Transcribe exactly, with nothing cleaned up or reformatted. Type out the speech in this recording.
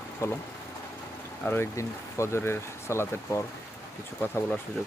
হলো। আরও একদিন ফজরের সালাতের পর কিছু কথা বলার সুযোগ।